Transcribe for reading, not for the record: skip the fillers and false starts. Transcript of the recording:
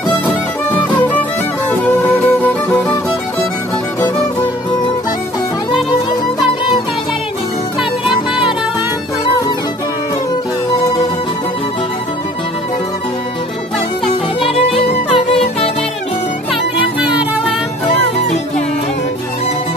(no speech)